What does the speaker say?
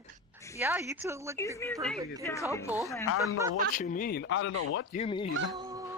Yeah, you two look the perfect couple. I don't know what you mean. I don't know what you mean.